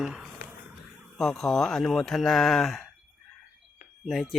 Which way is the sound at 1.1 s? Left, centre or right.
Centre.